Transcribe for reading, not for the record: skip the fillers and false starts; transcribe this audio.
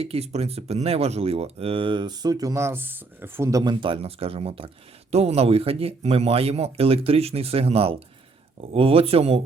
Якісь принципи, неважливо. Суть у нас фундаментальна, скажімо так. То на виході ми маємо електричний сигнал. В цьому.